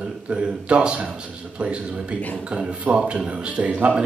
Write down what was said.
The doss houses, the places where people kind of flopped in those days. Not many.